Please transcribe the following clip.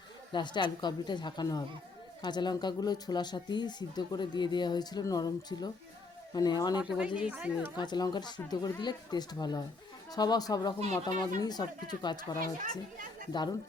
লাস্টে আলু কাবলিটা ঝাঁকানো হবে। কাঁচা লঙ্কাগুলো ছোলার সাথেই সিদ্ধ করে দিয়ে দেওয়া হয়েছিল, নরম ছিল। মানে অনেকে বলছে যে কাঁচা লঙ্কাটা সিদ্ধ করে দিলে টেস্ট ভালো হয়। সবার সব রকম মতামত নিয়েই সব কিছু কাজ করা হচ্ছে। দারুণ।